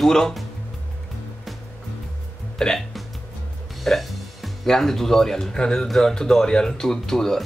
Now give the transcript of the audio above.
Futuro. E beh. Grande tutorial. Grande tutorial. Tutor.